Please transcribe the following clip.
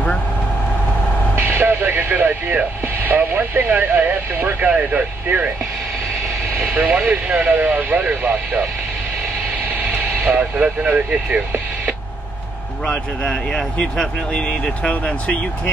Sounds like a good idea. One thing I have to work on is our steering. For one reason or another, our rudder locked up. So that's another issue. Roger that. Yeah, you definitely need a tow then. So you can't.